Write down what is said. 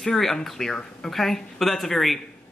Very unclear, okay? But that's a very